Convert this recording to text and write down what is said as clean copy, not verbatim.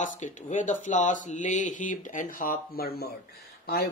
Basket where the flowers lay heaped and harp murmured. I